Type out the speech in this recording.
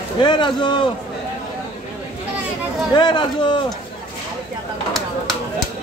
এ Raju, এ Raju.